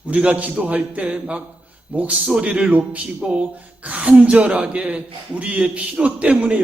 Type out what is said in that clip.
우리가 기도할 때 막 목소리를 높이고 간절하게 우리의 필요 때문에.